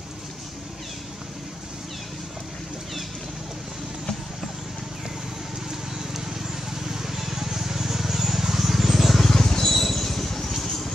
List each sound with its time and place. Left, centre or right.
6.7 s vehicle: centre
9.2 s vehicle: centre
9.8 s vehicle: centre